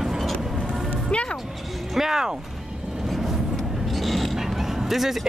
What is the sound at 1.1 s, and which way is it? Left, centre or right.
Music, left.